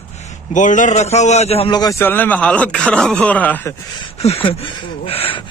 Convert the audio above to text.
Boulder रखा हुआ है जो हम लोग का चलने में हालत खराब हो रहा है।